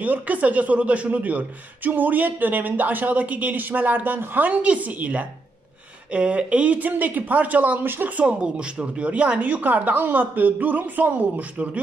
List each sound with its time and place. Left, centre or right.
0.0 s a woman's voice: right